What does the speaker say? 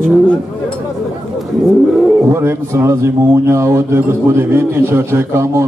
U areni se nalazi Munja od gospode Vitića, čekamo.